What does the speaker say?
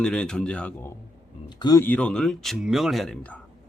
이론이 존재하고 그 이론을 증명을 해야 됩니다.